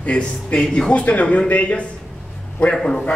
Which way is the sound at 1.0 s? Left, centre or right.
Left.